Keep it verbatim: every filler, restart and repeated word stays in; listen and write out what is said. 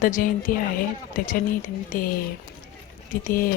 जयंती आहे, त्याच्याने ते तिथे.